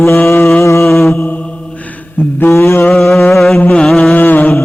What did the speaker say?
দিও না।